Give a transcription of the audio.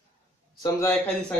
समजा एखादी.